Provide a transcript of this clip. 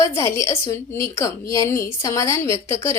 झाली असून निकम यांनी समाधान व्यक्त करत.